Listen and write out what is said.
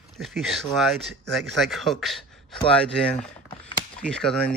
This piece slides, like it's like hooks, slides in. This piece goes underneath.